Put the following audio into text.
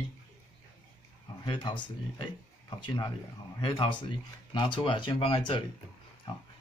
啊，黑桃11，哎，跑去哪里了？哈，黑桃十一拿出来，先放在这里，好。